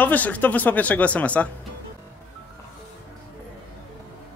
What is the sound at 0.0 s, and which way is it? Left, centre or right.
Speech, left.